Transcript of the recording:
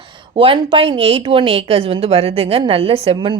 1.81 acres வந்து வருதுங்க. நல்ல செம்மண்.